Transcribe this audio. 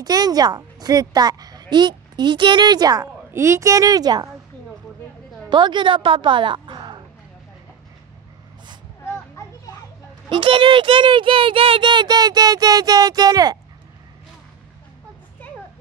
いけんじゃん、絶対。いけるじゃん。いけるじゃん。僕のパパだ。いけるいけるいけるいけるいけるいけるいけるいけるいける。